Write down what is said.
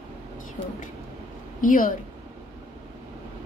Here.